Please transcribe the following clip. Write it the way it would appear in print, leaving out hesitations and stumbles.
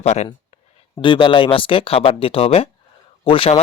পারেন। দুই বেলা এই মাছকে খাবার দিতে হবে। গুলশা।